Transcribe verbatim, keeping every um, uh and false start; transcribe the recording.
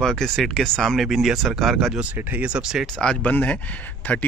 के सेट के सामने बिंदिया सरकार का जो सेट है, ये सब सेट्स आज बंद हैं। थर्टी।